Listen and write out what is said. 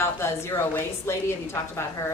The zero waste lady, have you talked about her?